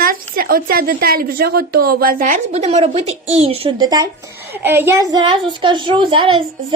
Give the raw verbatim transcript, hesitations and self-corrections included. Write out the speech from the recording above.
Нас вся- оця деталь вже готова. Зараз будемо робити іншу деталь. Е, я зразу скажу, зараз.